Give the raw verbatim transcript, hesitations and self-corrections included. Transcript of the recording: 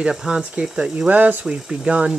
dot pondscape dot U S. We've begun.